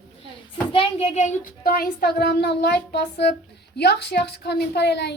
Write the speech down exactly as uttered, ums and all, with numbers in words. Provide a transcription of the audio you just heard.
Sizdan kelgan YouTube'dan, Instagramdan like bosib, yaxshi yaxshi kommentariyalarni.